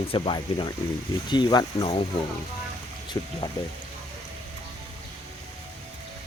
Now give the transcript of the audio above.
สบายพี่น้องอยู่ที่วัดหนองหงส์ สุดยอดเลย